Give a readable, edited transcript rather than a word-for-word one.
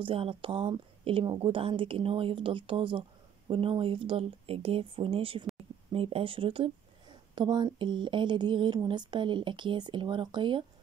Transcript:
على الطعام اللي موجود عندك ان هو يفضل طازة وان هو يفضل جاف وناشف، ما يبقاش رطب. طبعا الآلة دي غير مناسبة للأكياس الورقية.